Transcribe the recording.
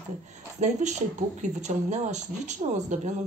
Z najwyższej półki wyciągnęła śliczną, ozdobioną